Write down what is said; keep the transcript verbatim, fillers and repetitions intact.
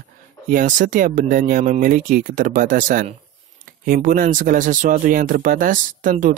yang setiap bendanya memiliki keterbatasan. Himpunan segala sesuatu yang terbatas tentu.